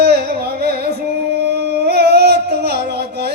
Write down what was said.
વાવે શું તમારા.